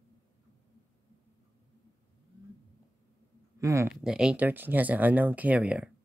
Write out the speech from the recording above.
The A13 has an unknown carrier.